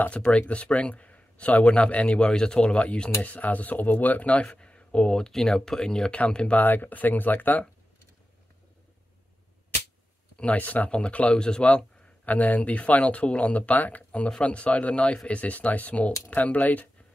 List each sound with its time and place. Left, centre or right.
0.1 s speech: centre
2.1 s speech: centre
3.2 s speech: left
4.5 s speech: centre
5.3 s speech: centre
6.5 s speech: left
10.3 s speech: left
11.6 s speech: left